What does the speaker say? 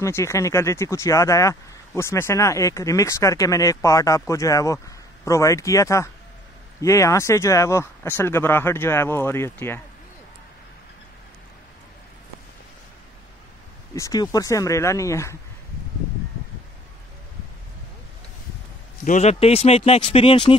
में चीखें निकल रही थी, कुछ याद आया, उसमें से ना एक रिमिक्स करके मैंने एक पार्ट आपको जो है वो प्रोवाइड किया था। ये यहाँ से जो है वो असल घबराहट जो है वो हो रही होती है। इसके ऊपर से अम्ब्रेला नहीं है। 2023 में इतना एक्सपीरियंस नहीं।